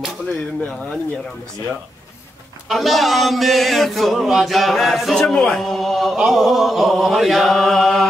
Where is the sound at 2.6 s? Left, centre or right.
Centre.